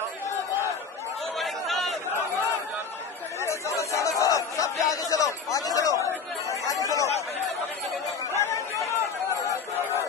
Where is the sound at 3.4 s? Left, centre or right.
Left.